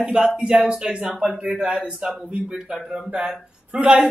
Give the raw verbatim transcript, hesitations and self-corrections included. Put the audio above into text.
की बात की जाए उसका example tray dryer, इसका मूविंग बेड का drum dryer, fluidised.